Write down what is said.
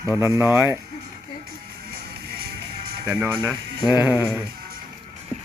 นอนน้อย แต่นอนนะ เออ